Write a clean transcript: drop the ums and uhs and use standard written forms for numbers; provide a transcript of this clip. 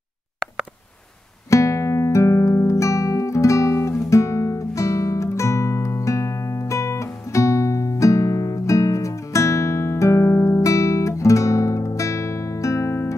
(no speech)